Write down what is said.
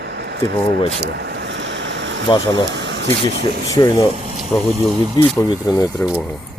Тихого вечора. Бажано, тільки що щойно прогудів відбій повітряної тривоги.